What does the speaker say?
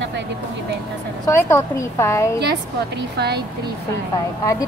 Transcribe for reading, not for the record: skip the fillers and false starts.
Na pwede pong ibenta sa labas. So, ito, 3.5. Yes po, 3.5, 3.5. 3.5. Ah,